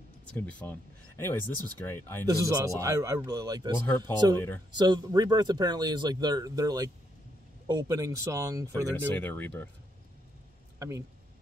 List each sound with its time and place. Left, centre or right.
0.3 s speech: centre
2.2 s speech: centre
8.9 s speech: centre
10.8 s speech: centre